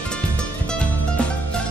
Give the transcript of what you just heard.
(no speech)